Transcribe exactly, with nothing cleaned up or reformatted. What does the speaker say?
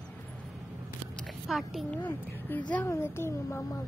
பார்த்தீங்கன்னா இதுதான் வந்துட்டு எங்கள் மாமா.